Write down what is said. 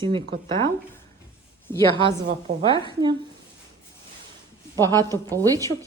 Котел, є газова поверхня, багато поличок.